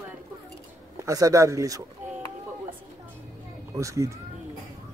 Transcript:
Asati ariliswa. Oskid.